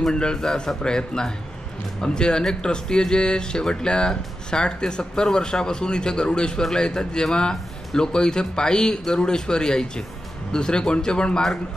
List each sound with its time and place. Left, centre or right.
0.1 s a man's voice: left